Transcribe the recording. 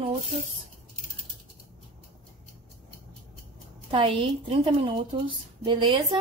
Minutos. Tá aí, 30 minutos, beleza?